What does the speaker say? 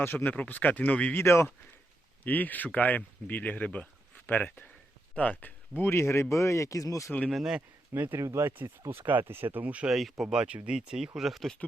Щоб не пропускати нові відео. І шукаємо білі гриби. Вперед. Так, бурі гриби, які змусили мене метрів 20 спускатися, тому що я їх побачив. Дивіться, їх уже хтось тут.